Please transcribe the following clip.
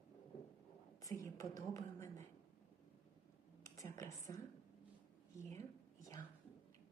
Це є подобою мене. Ця краса є я.